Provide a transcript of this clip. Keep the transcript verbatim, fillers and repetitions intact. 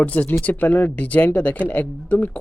নিচে প্যানেলের ডিজাইনটা দেখেন, একদমই।